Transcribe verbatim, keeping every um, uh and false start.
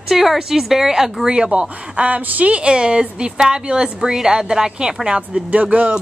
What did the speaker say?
To her. She's very agreeable. Um, she is the fabulous breed of, that I can't pronounce, the Dugub.